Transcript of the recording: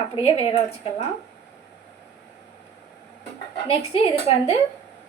அப்படியே வேக வச்சுக்கலாம். நெக்ஸ்ட்டு இதுக்கு வந்து